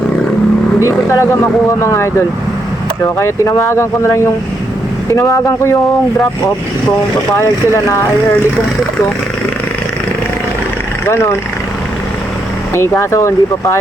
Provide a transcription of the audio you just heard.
Hindi ko talaga makuha, mga idol. So kaya tinawagan ko yung drop off kung papayag sila na early complete ko. Ganon. Eh kaso hindi papayag.